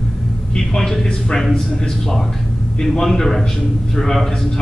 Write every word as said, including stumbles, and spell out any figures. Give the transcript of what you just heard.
He pointed his friends and his flock in one direction throughout his entire.